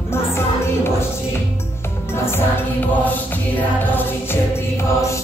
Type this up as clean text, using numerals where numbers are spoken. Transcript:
Masa miłości, masa miłości, radości, cierpliwości.